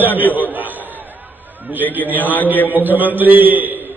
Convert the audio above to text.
भी होता है, लेकिन यहाँ के मुख्यमंत्री।